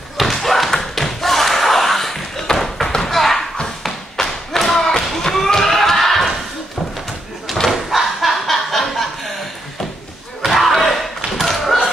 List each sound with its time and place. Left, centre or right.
0.2 s thump: centre
3.0 s slam: centre
3.6 s thump: centre
7.7 s a sound: centre
10.4 s battle cry: centre
11.3 s thump: centre